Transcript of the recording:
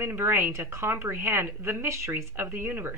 Brain to comprehend the mysteries of the universe.